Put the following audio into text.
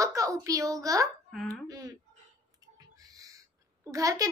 का उपयोग घर के।